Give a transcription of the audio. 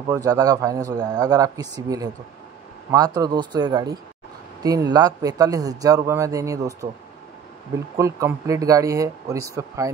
ज़्यादा का फाइनेंस हो जाएगा अगर आपकी सिबिल है तो। मात्र दोस्तों ये गाड़ी 3,45,000 रुपये में देनी है दोस्तों। बिल्कुल कंप्लीट गाड़ी है और इस पर फाइनेंस।